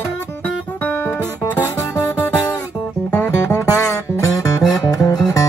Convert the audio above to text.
(no speech)